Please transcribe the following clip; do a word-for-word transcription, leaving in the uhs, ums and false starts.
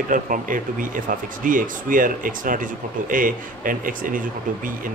From a to b f of x dx, where x naught is equal to a and xn is equal to b in.